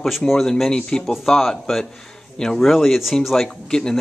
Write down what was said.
More than many people thought, but you know, really it seems like getting in